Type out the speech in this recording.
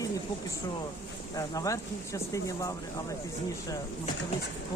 Поки що на верхній частині лаври, але пізніше московицькі.